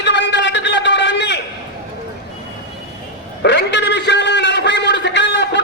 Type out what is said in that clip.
500 అడుగుల దూరాన్ని 2 నిమిషాల 43 సెకండ్ల.